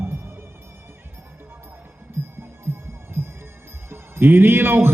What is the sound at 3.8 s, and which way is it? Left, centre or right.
Speech, right.